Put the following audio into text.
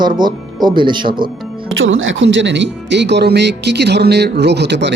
শরবত ও বেলের শরবত। চলুন এখন জেনে নিই এই গরমে কি কি ধরনের রোগ হতে পারে।